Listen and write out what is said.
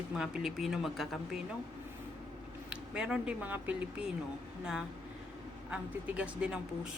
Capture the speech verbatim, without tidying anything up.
Mga Pilipino magkakampi, no? Meron din mga Pilipino na ang titigas din ng puso.